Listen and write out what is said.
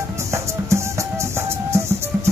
(no speech)